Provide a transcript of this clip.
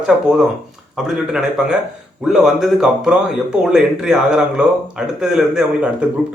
போதும் அப்படின்னு சொல்லிட்டு நினைப்பாங்க. உள்ள வந்ததுக்கு அப்புறம் எப்போ உள்ள என்ட்ரி ஆகுறாங்களோ அடுத்ததுல இருந்து அவங்களுக்கு அடுத்த குரூப்.